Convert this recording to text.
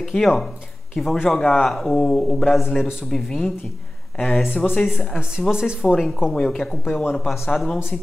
Aqui, ó, que vão jogar o Brasileiro Sub-20. Se vocês forem como eu, que acompanhou o ano passado, vão sentir.